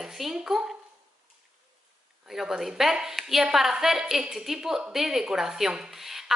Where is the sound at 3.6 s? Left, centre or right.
Centre.